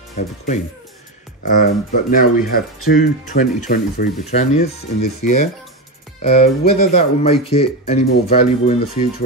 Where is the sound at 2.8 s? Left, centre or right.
Left.